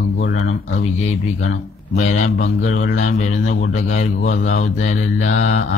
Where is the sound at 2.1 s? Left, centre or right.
Left.